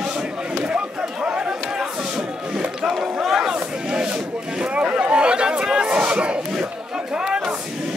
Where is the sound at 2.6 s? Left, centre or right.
Centre.